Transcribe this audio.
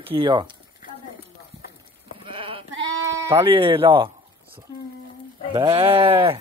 Aqui, ó. Tá ali ele, ó. Bé.